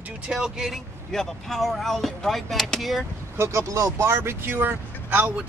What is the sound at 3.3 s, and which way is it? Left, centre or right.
Speech, right.